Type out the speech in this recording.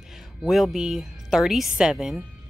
will be 37.